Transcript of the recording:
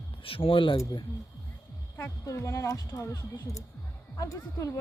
সময় লাগবে। থাক, তুলবো না, নষ্ট হবে শুধু শুধু। আর কিছু তুলবো।